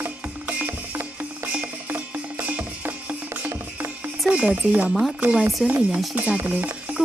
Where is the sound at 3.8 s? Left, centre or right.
Right.